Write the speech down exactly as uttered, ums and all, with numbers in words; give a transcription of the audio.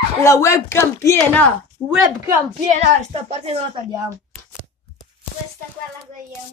La webcam piena! Webcam piena! Sta parte non la tagliamo. Questa qua la io.